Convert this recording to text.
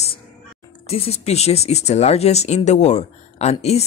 This species is the largest in the world and is